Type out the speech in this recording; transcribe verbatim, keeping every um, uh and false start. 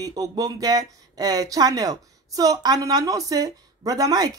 Ogbonge uh, channel. So, and una know say Brother Mike.